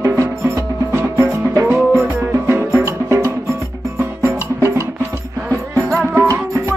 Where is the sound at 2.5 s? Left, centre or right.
Right.